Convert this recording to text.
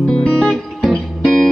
(no speech)